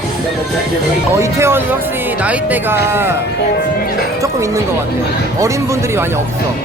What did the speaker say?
이태원은 확실히 나이대가 조금 있는 것 같아요. 어린 분들이 많이 없어.